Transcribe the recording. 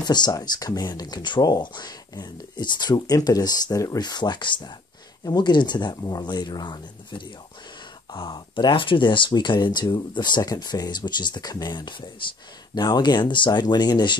Emphasize command and control, and it's through impetus that it reflects that. And we'll get into that more later on in the video. But after this, we cut into the second phase, which is the command phase. Now again, the side winning initiative.